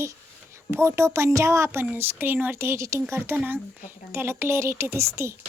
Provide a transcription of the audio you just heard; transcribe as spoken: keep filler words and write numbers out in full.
Photo पण जेव्हा आपण स्क्रीनवरती एडिटिंग करतो ना, त्याला क्लॅरिटी दिसते.